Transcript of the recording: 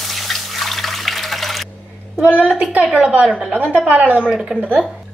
ഇതുപോലെ നല്ല തിക്കായിട്ടുള്ള പാലുണ്ടല്ലോ, അങ്ങനത്തെ പാലാണ് നമ്മൾ എടുക്കേണ്ടത്.